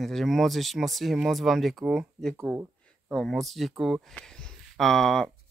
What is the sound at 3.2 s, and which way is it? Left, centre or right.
Speech, centre.